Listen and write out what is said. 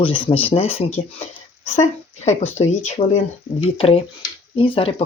Дуже смачнесенькі. Все, хай постоїть хвилин 2-3. І зараз.